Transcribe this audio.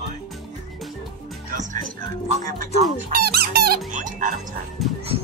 It does taste good. I'll give McDonald's French fries an 8 out of 10.